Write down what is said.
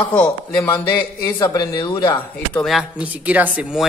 Abajo le mandé esa prendedura. Esto, mirá, ni siquiera se mueve.